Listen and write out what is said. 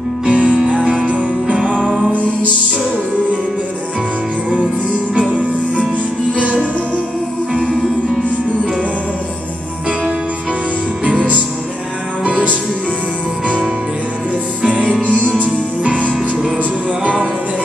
I don't always show it, but I hope you know it. Love, love is what I wish for you in everything you do, because of all that.